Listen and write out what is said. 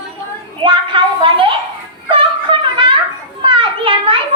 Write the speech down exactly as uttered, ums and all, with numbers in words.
রাখাল বলে, কখনো না, মা যে আমায়।